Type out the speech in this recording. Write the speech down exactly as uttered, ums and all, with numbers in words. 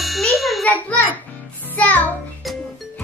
Me from Z one. So.